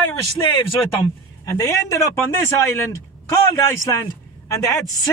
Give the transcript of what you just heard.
Irish slaves with them, and they ended up on this island called Iceland, and they had